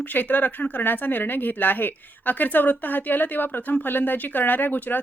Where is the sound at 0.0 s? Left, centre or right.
Left.